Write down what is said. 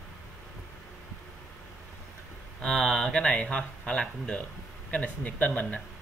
À, cái này thôi phải làm cũng được. Cái này sinh nhật tên mình nè.